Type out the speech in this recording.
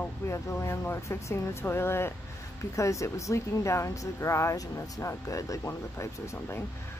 We have the landlord fixing the toilet because it was leaking down into the garage, and that's not good, like one of the pipes or something.